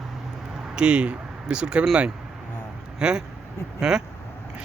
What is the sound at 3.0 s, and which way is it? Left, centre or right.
Speech, right.